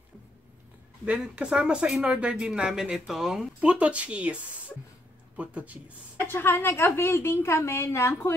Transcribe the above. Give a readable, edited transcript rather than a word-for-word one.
Then, kasama sa in-order din namin itong puto cheese. Puto cheese. At saka nag-avail din kami ng